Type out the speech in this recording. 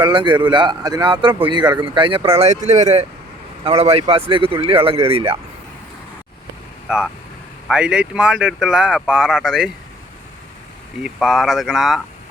വെള്ളം കയറൂല, അതിനത്രയും പൊങ്ങി കിടക്കുന്നു. കഴിഞ്ഞ പ്രളയത്തിൽ വരെ നമ്മളെ ബൈപ്പാസിലേക്ക് തുള്ളി വെള്ളം കയറിയില്ല. ഹൈലൈറ്റ് മാളിന്റെ അടുത്തുള്ള പാറാട്ടത്. ഈ പാറ നിൽക്കണ.